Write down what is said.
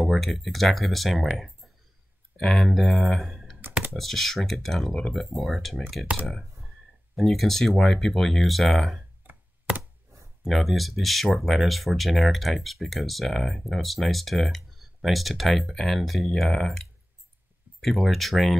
Work exactly the same way. And let's just shrink it down a little bit more to make it, and you can see why people use these short letters for generic types, because it's nice to type, and the people are trained.